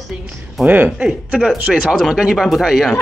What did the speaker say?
哎，这个水槽怎么跟一般不太一样？